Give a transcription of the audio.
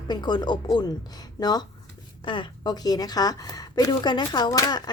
เป็นคนอบอุ่นเนาะ อ่ะโอเคนะคะ ไปดูกันนะคะว่า